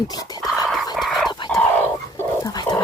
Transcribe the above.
Йди, давай, давай, давай, давай, давай. Давай, давай.